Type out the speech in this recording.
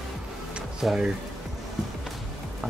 So I